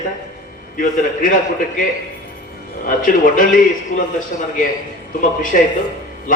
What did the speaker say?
ಇವತ್ತಿನ ಕ್ರೀಡಾಕೂಟಕ್ಕೆ actually ವಡ್ಡಳ್ಳಿ school ಅಂದ ತಕ್ಷಣ ನನಗೆ ತುಂಬಾ ಖುಷಿ ಆಯ್ತು.